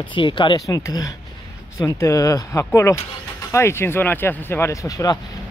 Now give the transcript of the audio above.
Care sunt acolo. Aici, în zona aceasta, se va desfășura.